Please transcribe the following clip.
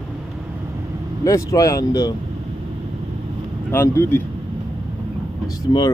Let's try and do this tomorrow.